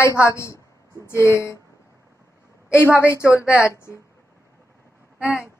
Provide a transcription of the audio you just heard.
তাই ভাবি যে এইভাবেই চলবে আর কি। হ্যাঁ।